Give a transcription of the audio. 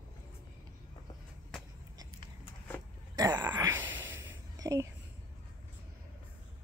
Ah. Hey.